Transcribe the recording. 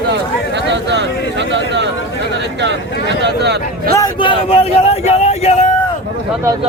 7000, 7000, 7000, 7000, 7000।